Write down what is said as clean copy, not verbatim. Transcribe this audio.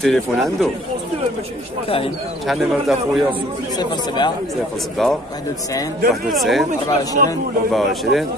التليفون عنده؟ كاين. شحال numéro تاع خويا؟ 07. 07. 91. 91. 24. 24.